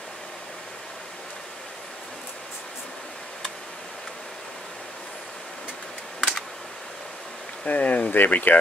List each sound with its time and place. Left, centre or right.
7.6 s speech: left